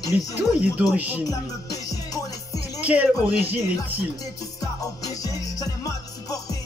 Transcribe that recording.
Mais d'où il est d'origine, lui? Quelle origine est-il?